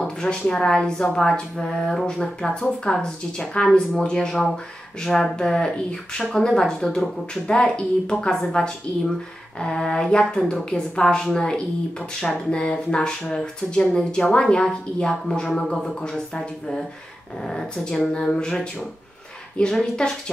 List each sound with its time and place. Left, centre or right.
0.0 s speech: centre